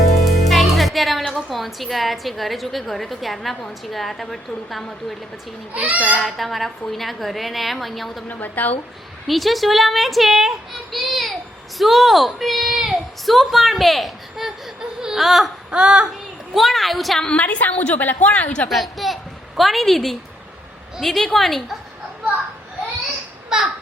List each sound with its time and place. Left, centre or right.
0.3 s music: centre
1.3 s a woman's voice: centre
5.7 s speech: right
6.2 s a woman's voice: centre
8.3 s a woman's voice: left
9.2 s a woman's voice: centre
15.7 s a sound: centre
16.6 s a woman's voice: centre
17.2 s a woman's voice: left
18.7 s a woman's voice: centre
23.5 s a sound: centre